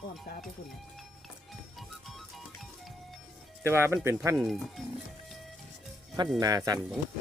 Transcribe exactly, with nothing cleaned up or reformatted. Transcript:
อ้อมตาไปพุ่น แต่ว่ามันเป็นพันธุ์ พันธุ์นาสันมั้ง